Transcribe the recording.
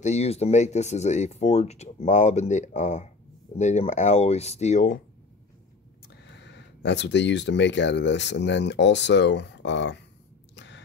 They used to make this is a forged molybdenum alloy steel. That's what they used to make out of this. And then also,